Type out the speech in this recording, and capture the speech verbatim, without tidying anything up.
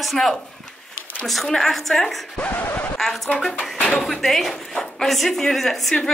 Snel mijn schoenen aangetrekt. Aangetrokken. Heel goed, nee. Maar er zit hier dus echt super.